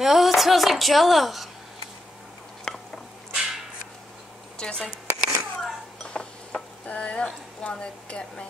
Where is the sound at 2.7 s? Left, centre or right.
Centre.